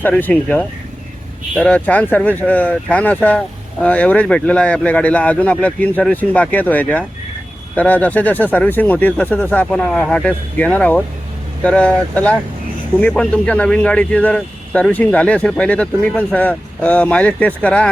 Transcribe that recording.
सर्व्हिसिंगचं. तर छान सर्व्हिस, छान असा एव्हरेज भेटलेला आहे आपल्या गाडीला. अजून आपल्या तीन सर्व्हिसिंग बाकी आहेत व्हायच्या. तर जसे जसे सर्व्हिसिंग होतील तसं तसं आपण हा टेस्ट घेणार आहोत. तर चला, तुम्ही पण तुमच्या नवीन गाडीची जर सर्व्हिसिंग झाली असेल पहिले, तर तुम्ही पण मायलेज टेस्ट करा.